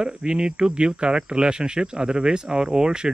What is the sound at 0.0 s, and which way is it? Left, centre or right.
Speech, right.